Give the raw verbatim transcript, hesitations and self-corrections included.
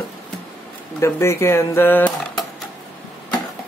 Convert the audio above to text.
डब्बे के अंदर।